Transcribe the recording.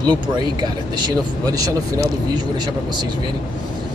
Blooper aí, cara. Vou deixar no final do vídeo, vou deixar pra vocês verem.